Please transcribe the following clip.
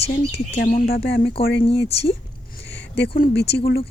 ঠিক কেমনভাবে আমি করে নিয়েছি। দেখুন বিচিগুলো।